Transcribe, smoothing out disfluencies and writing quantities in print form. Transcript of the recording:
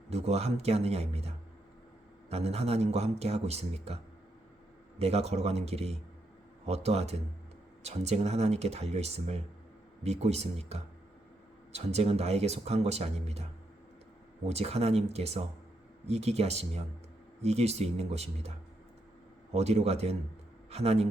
누구와 함께 하느냐입니다. 나는 하나님과 함께 하고 있습니까? 내가 걸어가는 길이 어떠하든 전쟁은 하나님께 달려있음을 믿고 있습니까? 전쟁은 나에게 속한 것이 아닙니다. 오직 하나님께서 이기게 하시면 이길 수 있는 것입니다. 어디로 가든 하나님.